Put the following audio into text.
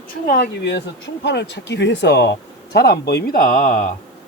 충하기 위해서 충판을 찾기 위해서 잘 안 보입니다.